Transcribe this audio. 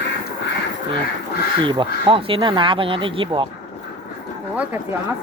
นี่มันขี่บ่ห้องเส้นหน้าหนาไปยังได้หยิบออก โอ้ยกระเจียวมา